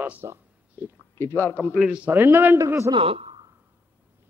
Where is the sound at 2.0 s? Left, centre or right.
Right.